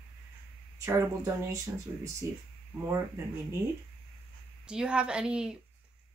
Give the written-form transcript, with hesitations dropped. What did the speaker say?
Charitable donations, we receive more than we need. Do you have any